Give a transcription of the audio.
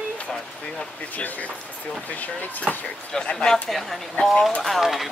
Sorry, do you have t-shirts? Steel t-shirts? The t-shirts. Nothing, honey. All out.